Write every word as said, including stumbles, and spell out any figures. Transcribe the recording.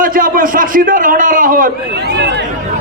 आपण साक्षीदार होणार आहोत.